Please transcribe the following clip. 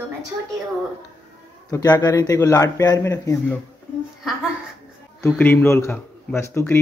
तो मैं छोटी हूँ। तो क्या करें, तेरे को लाड प्यार में रखें हम लोग? हाँ। तू क्रीम रोल खा बस, तू क्रीम।